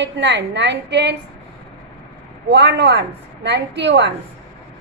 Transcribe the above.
8 9, 9 tens, 1 ones, 90 ones.